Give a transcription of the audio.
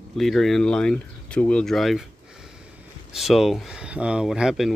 Liter inline, two-wheel drive. So what happened